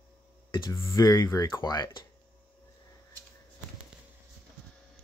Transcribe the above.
It's very, very quiet.